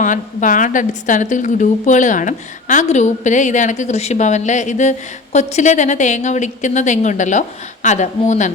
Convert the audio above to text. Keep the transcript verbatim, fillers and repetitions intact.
Ward അടിസ്ഥാനത്തിൽ ഗ്രൂപ്പുകൾ കാണും. ആ ഗ്രൂപ്പിൽ ഇത് കണക്ക് കൃഷിഭവനിൽ ഇത് കൊച്ചിലെ തന്നെ തേങ്ങ പിടിക്കുന്ന തെങ്ങുണ്ടല്ലോ, അത് മൂന്നെണ്ണം.